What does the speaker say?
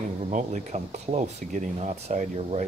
Remotely come close to getting outside your right.